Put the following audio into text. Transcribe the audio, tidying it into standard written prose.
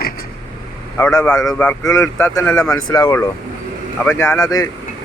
അവിടെ വർക്കുകൾ എടുത്താൽ തന്നെയല്ലേ മനസ്സിലാവുള്ളൂ. അപ്പം ഞാനത്